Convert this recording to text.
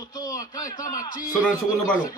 Solo en el segundo palo.